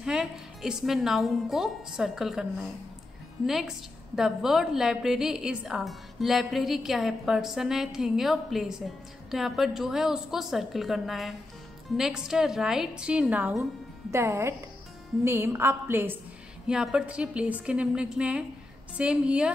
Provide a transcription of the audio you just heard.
है, इसमें नाउन को सर्कल करना है। Next, the word library is a, library क्या है, पर्सन है, थिंग है और प्लेस है, तो यहाँ पर जो है उसको सर्कल करना है। नेक्स्ट है write 3 noun that name a place, यहाँ पर 3 प्लेस के नेम लिखने हैं। Same here.